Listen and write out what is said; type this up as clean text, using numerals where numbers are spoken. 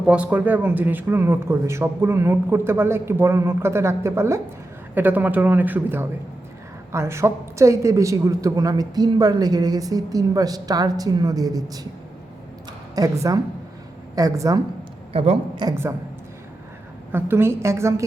Pause করবে এবং জিনিসগুলো নোট করবে। সবগুলো নোট করতে পারলে, একটি বড় নোট খাতায় রাখতে পারলে এটা তোমার জন্য অনেক সুবিধা হবে। আর সবচাইতে বেশি গুরুত্বপূর্ণ, আমি তিনবার লিখে রেখেছি, তিনবার স্টার চিহ্ন দিয়ে দিচ্ছি, এক্সাম, এক্সাম এবং এক্সাম। তুমি এক্সামকে